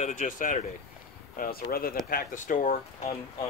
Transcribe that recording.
Of just Saturday. So rather than pack the store on